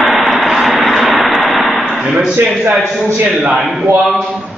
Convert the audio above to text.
你们现在出现蓝光。